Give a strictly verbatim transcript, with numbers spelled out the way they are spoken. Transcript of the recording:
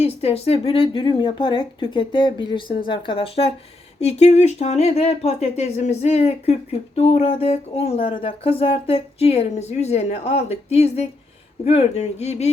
İsterse böyle dürüm yaparak tüketebilirsiniz arkadaşlar. iki üç tane de patatesimizi küp küp doğradık. Onları da kızarttık. Ciğerimizi üzerine aldık, dizdik. Gördüğünüz gibi.